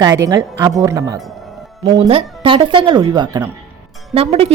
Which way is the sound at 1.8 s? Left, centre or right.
Right.